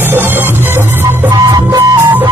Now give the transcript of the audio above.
(no speech)